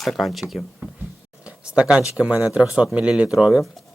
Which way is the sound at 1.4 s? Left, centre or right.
Centre.